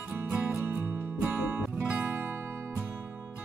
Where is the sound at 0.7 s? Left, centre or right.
Right.